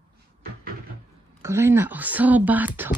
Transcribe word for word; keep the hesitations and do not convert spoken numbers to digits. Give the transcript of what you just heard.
Kolejna osoba to